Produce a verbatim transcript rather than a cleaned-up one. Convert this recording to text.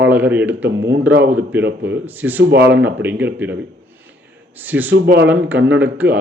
பாலகர் எடுத்த மூன்றாவது பிறப்பு சிசுபாலன் அப்படிங்கிற பிறவி. சிசுபாலன் கண்ணனுக்கு.